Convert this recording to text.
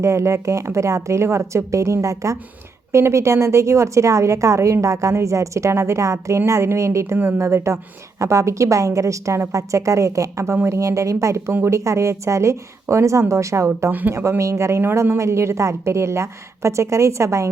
ഇലയൊക്കെ. അപ്പോൾ രാത്രിയിൽ കുറച്ച് ഉപ്പേരി ഉണ്ടാക്കാം, പിന്നെ പിറ്റേന്നത്തേക്ക് കുറച്ച് രാവിലെ കറി ഉണ്ടാക്കാമെന്ന് വിചാരിച്ചിട്ടാണ് അത് രാത്രി തന്നെ അതിന് വേണ്ടിയിട്ട് നിന്നത് കേട്ടോ. അപ്പോൾ അബിക്ക് ഭയങ്കര ഇഷ്ടമാണ് പച്ചക്കറിയൊക്കെ. അപ്പോൾ മുരിങ്ങേന്റെ ഇലയും പരിപ്പും കൂടി കറി വെച്ചാൽ ഓന് സന്തോഷമാവും കേട്ടോ. അപ്പോൾ മീൻ കറീനോടൊന്നും വലിയൊരു താല്പര്യമില്ല, പച്ചക്കറി വെച്ചാൽ.